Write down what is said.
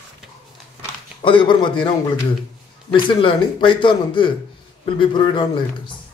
அதுக்கப்புறம் பார்த்தீங்கன்னா உங்களுக்கு மிஷின் லேர்னிங், பைத்தான் வந்து will be provide on laters.